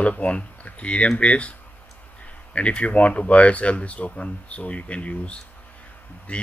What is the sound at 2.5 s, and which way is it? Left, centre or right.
Speech, left.